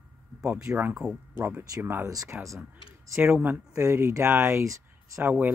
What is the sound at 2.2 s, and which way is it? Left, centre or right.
Speech, right.